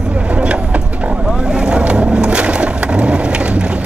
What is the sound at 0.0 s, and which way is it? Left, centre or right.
Vehicle, right.